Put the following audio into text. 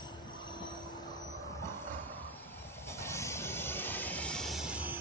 (no speech)